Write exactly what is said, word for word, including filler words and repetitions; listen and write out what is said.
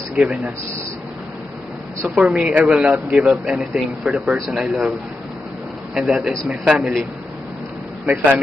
Given us. So for me, I will not give up anything for the person I love, and that is my family. My family.